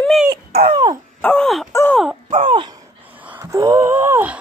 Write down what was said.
Me.